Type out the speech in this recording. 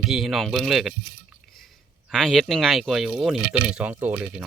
พี่น้องเบิ่งเลยก็ หาเห็ดนี่ง่ายกว่าอยู่โอ้นี่ตัวนี้สองตัวเลยพี่น้อง